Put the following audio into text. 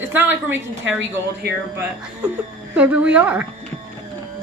It's not like we're making Kerrygold here, but... Maybe we are.